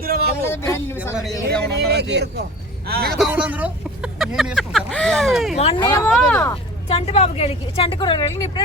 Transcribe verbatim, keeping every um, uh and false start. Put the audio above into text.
పిల్లని ఎవరు ఏమన్నా అన్నారంటే మిగతా వాళ్ళందరూ ఏం వేసుకుంటారు? మొన్నేమో చంటి బాబు గెలికి, చంటి కూర గెలికి, ఇప్పుడే.